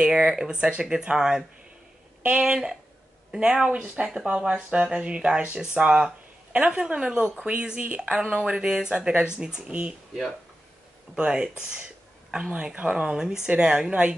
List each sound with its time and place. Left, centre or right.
0.1 s speech: centre
2.4 s speech: centre
11.1 s speech: centre